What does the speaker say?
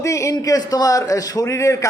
যদি ইনকেস তোমার শরীরের।